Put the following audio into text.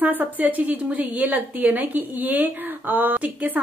हाँ, सबसे अच्छी चीज मुझे ये लगती है ना कि ये स्टिक के साथ।